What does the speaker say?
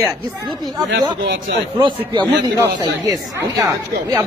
He's sleeping up there. We have to go outside. On floor 6. We are moving outside. Yes, we are. Let's go. We are.